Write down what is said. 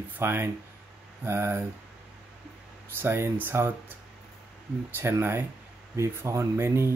Find in South Chennai, we found many